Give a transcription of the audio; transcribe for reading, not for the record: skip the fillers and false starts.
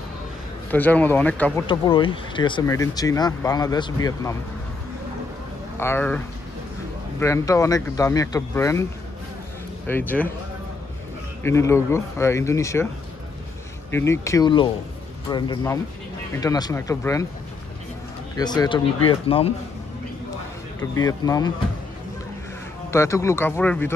তো যার মধ্যে অনেক কাপড় টাপড়ই, ঠিক আছে, made in China, Bangladesh, Vietnam. আর ব্র্যান্ডটা অনেক দামি একটা ব্র্যান্ড, এই যে ইউনিলোগো, ইন্দোনেশিয়া, ইউনিকিউলো ব্র্যান্ডের নাম, ইন্টারন্যাশনাল একটা ব্র্যান্ড, ঠিক আছে। এটা ভিয়েতনাম, এটা ভিয়েতনাম। তো এতগুলো কাপড়ের ভিতর।